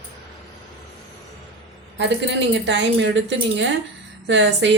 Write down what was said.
அதுக்குன்னு நீங்கள் டைம் எடுத்து நீங்கள் செய்ய.